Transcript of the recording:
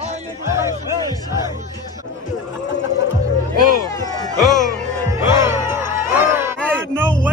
Oh, oh, oh. No way.